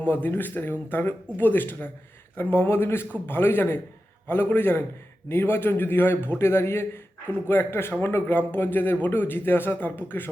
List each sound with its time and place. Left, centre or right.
0.0 s a man's voice: left